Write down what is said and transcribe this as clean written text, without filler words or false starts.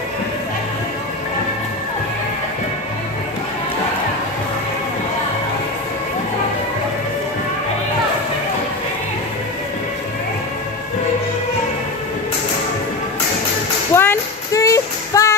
1, 3, 5.